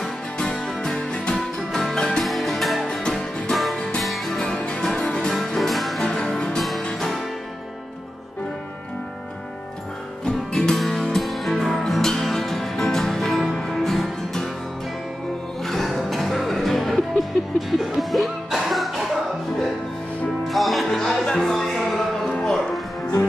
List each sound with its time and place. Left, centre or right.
0.4 s music: centre
1.7 s music: centre
4.0 s music: centre
5.3 s music: centre
10.2 s music: centre
15.6 s music: centre
20.4 s music: centre
22.3 s cattle: centre